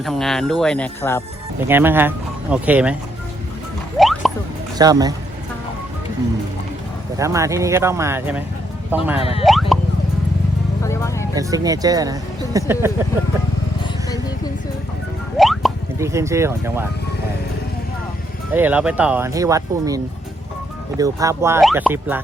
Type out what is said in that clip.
ทำงานด้วยนะครับ เป็นไงบ้างคะ โอเคไหม สวย ชอบไหม ชอบ แต่ถ้ามาที่นี่ก็ต้องมาใช่ไหม ต้องมาไหม เป็นเขาเรียกว่าไง เป็น signature นะ ขึ้นชื่อ เป็นที่ขึ้นชื่อของจังหวัด เป็นที่ขึ้นชื่อของจังหวัดเออแล้วเดี๋ยวเราไปต่อกันที่วัดภูมินทร์ไปดูภาพวาดกระซิบรัก